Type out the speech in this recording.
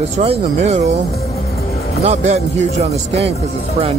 It's right in the middle. I'm not betting huge on this game because it's brand